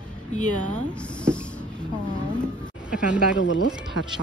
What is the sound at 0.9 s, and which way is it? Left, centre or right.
Speech, centre.